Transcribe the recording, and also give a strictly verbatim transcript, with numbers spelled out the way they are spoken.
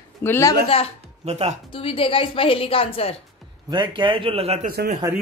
गुल्ला बता। बता। तू भी देगा इस पहेली का आंसर। वह क्या है जो लगाते समय हरी।